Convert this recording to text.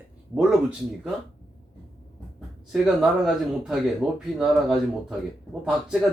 뭘로 붙입니까? 새가 날아가지 못하게, 높이 날아가지 못하게. 뭐 박제가.